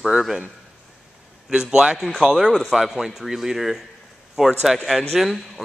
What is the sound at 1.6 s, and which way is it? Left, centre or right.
Speech, centre.